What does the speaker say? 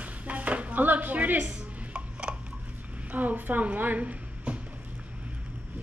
Oh, look, here it is. Oh, found one.